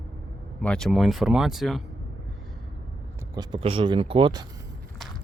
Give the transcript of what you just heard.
Бачимо інформацію. Також покажу VIN-код.